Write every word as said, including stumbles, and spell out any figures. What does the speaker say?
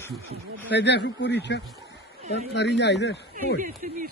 Та йдеш у поріччя, на рівня йдеш. Ой.